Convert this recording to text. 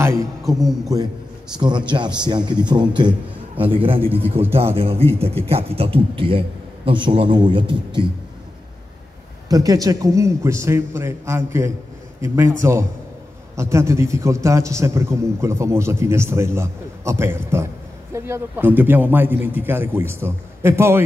Comunque scoraggiarsi anche di fronte alle grandi difficoltà della vita che capita a tutti, non solo a noi, a tutti, perché c'è comunque sempre, anche in mezzo a tante difficoltà, c'è sempre comunque la famosa finestrella aperta. Non dobbiamo mai dimenticare questo. E poi